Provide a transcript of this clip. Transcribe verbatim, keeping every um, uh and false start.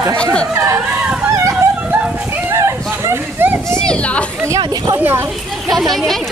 是啦，你要你要拿，要拿。